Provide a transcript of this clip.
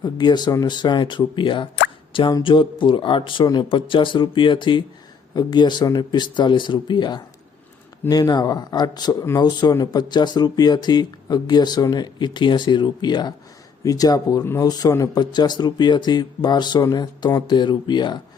1160 રૂપિયા. જામજોધપુર 850 રૂપિયાથી 1145 રૂપિયા. નેનાવા 950 રૂપિયાથી 1188 રૂપિયા. વિજાપુર 950 રૂપિયાથી 1273 રૂપિયા.